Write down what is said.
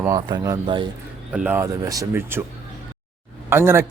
തങ്ങളെന്തായി? വല്ലാതെ വിഷമിച്ചു. അങ്ങനെ.